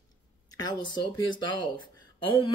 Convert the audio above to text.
I was so pissed off. On